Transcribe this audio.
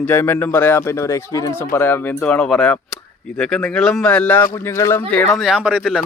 എൻജോയ്മെൻറ്റും പറയാം, പിന്നെ ഒരു എക്സ്പീരിയൻസും പറയാം, എന്ത് വേണോ പറയാം. ഇതൊക്കെ നിങ്ങളും എല്ലാ കുഞ്ഞുങ്ങളും ചെയ്യണമെന്ന് ഞാൻ പറയത്തില്ല.